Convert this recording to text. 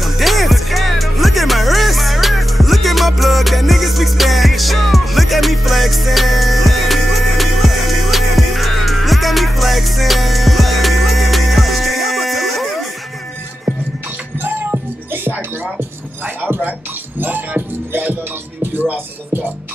I'm dancing. Look at my wrist. Look at my plug, that nigga speak Spanish. Look at me flexing. Look at me flexing. It's the cypher, huh? All right. Okay. You guys don't know Stevie Ross, so let's go.